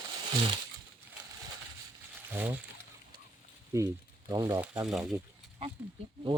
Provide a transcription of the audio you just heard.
เอา สี่ สองดอก สามดอกอยู่ ถ้าคุณเก็บ โอ้